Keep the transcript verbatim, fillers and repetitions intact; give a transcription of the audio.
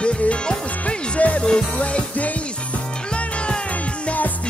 Been. Always been. Said old ladies. Ladies. Nasty.